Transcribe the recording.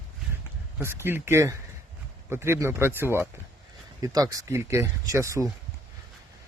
Оскільки потрібно працювати. І так, скільки часу.